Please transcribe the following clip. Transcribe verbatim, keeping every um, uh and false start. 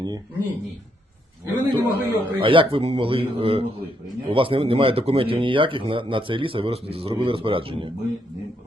Ні. Ні. І вони не могли його прийняти. А як ви могли? Ми його не е, могли прийняти. У вас не- немає документів Ні. ніяких на, на цей ліс, а ви роз- зробили розпорядження. Ми ним.